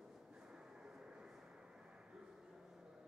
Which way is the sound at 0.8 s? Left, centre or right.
Right.